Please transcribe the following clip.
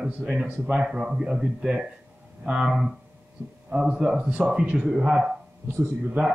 It survived for a good depth. So that was the sort of features that we had associated with that.